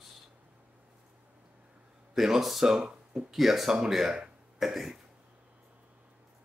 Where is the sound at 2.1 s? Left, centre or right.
Centre.